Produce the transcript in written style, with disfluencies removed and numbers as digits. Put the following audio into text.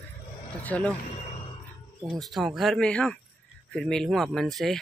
तो चलो पहुँचता हूँ घर में, हाँ, फिर मिलहूँ आप मन से।